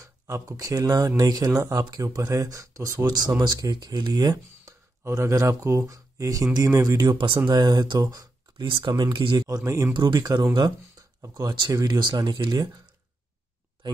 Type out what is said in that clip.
आपको खेलना नहीं खेलना आपके ऊपर है, तो सोच समझ के खेलिए। और अगर आपको ये हिंदी में वीडियो पसंद आया है तो प्लीज़ कमेंट कीजिए और मैं इम्प्रूव भी करूँगा आपको अच्छे वीडियोस लाने के लिए।